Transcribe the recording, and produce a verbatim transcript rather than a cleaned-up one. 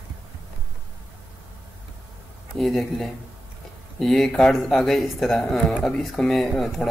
ये देख लें, ये कार्ड्स आ गए इस तरह। अब इसको मैं थोड़ा।